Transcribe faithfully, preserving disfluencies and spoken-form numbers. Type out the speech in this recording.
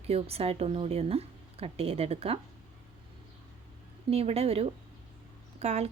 ക്യൂബ്സായിട്ട് ഒന്നുകൂടി ഒന്ന് കട്ട് ചെയ്തെടുക്കാം. ഇനി ഇവിടെ ഒരു കാൽ